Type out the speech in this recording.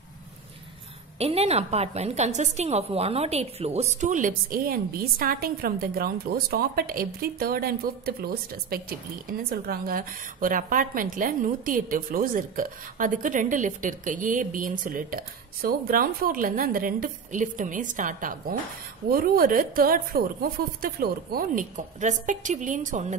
In an apartment consisting of 108 floors, two lifts A and B starting from the ground floor stop at every third and fifth floors respectively. என்ன சொல்றாங்க? ஒரு அப்பார்ட்மெண்ட்ல 108 floors இருக்கு. அதுக்கு ரெண்டு lift இருக்கு, ஏ பின்னு சொல்லிட்டு. So ground ஃப்ளோர்ல இருந்து அந்த ரெண்டு லிஃப்ட்டுமே ஸ்டார்ட் ஆகும். ஒரு ஒரு தேர்ட் ஃப்ளோருக்கும் ஃபிஃப்த் ஃப்ளோருக்கும் நிற்கும். ரெஸ்பெக்டிவ்லின்னு சொன்னது.